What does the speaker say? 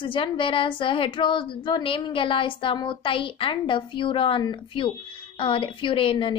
Oxygen. వేరాజ్ హెట్రోలో naming ఎలా ఇస్తాము? Thigh and furan, అదే ఫ్యూరేన్ అని.